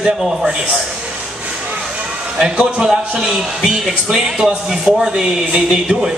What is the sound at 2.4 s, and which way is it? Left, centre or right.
A man's voice, centre.